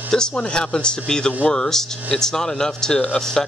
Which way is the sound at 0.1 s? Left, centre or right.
Centre.